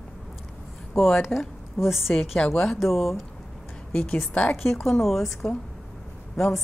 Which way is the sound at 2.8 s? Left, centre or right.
Centre.